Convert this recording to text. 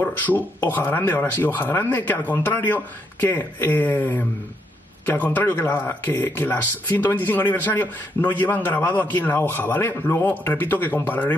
Su hoja grande, ahora sí, hoja grande, que al contrario que las 125 aniversario no llevan grabado aquí en la hoja, ¿vale? Luego, repito que compararemos.